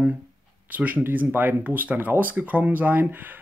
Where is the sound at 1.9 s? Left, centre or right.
Right.